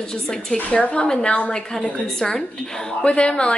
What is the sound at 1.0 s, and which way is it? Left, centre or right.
A woman's voice, centre.